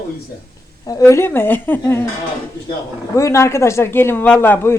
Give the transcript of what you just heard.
O yüzden. Öyle mi? Ha, bitmiş ne yapalım. Buyurun arkadaşlar, gelin vallahi buyurun.